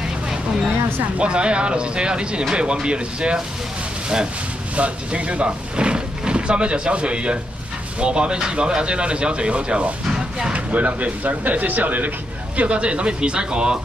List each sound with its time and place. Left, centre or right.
1.1 s speech: right
4.7 s speech: right
10.5 s speech: right
12.5 s speech: right